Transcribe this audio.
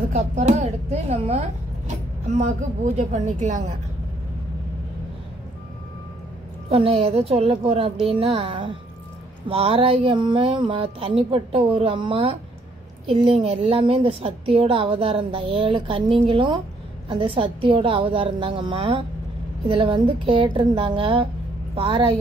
அதுக்கப்புறம் எடுத்து நம்ம அம்மாவுக்கு பூஜை பண்ணிக்கலாங்க. இப்போ நான் எதை சொல்ல போகிறேன் அப்படின்னா, வாராகி அம்மா தனிப்பட்ட ஒரு அம்மா இல்லைங்க, எல்லாமே இந்த சக்தியோட அவதாரம் தான். 7 கன்னிங்களும் அந்த சக்தியோட அவதாரம் தாங்கம்மா. இதில் வந்து கேட்டிருந்தாங்க வாராகி.